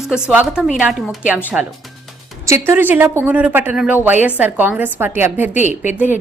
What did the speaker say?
స్వాగతం. ఈనాటి ముఖ్యాంశాలు. చిత్తూరు జిల్లా పుంగనూరు పట్టణంలో వైఎస్ఆర్ కాంగ్రెస్ పార్టీ అభ్యర్థి పెద్దిరెడ్డి.